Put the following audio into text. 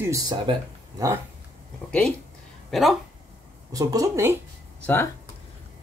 27 na. Okay? Pero kusog-kusog ni sa.